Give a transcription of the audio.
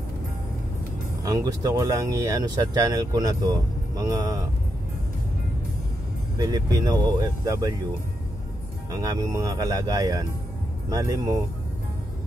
Ang gusto ko lang i-ano sa channel ko na to, mga Filipino OFW, ang aming mga kalagayan. Malay mo.